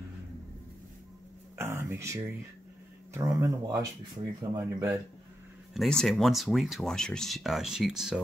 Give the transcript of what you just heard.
Make sure you throw them in the wash before you put them on your bed. And they say once a week to wash your sheets, so.